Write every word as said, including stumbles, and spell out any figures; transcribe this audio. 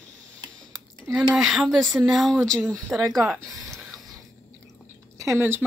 And I have this analogy that I got, came into my